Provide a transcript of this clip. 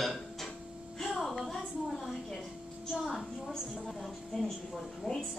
Oh, well, that's more like it. John, yours is got to finish before the parade starts.